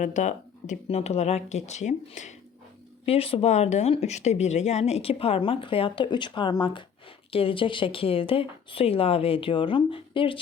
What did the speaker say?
Arada dipnot olarak geçeyim. Bir su bardağın 3'te 1'i, yani 2 parmak veyahut da 3 parmak gelecek şekilde su ilave ediyorum. Bir